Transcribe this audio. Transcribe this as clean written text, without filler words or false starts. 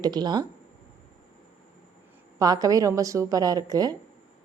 விட்டுக்கலாம். பார்க்கவே ரொம்ப சூப்பராக இருக்குது.